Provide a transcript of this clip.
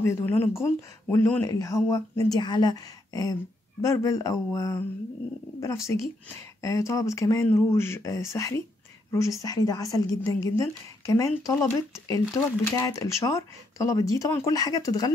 واللون ال gold واللون اللي هو مدي على purple أو بنفسجي. طلبت كمان روج سحري، روج السحري ده عسل جدا جدا. كمان طلبت التوك بتاعه الشعر، طلبت دي. طبعا كل حاجة بتتغلف.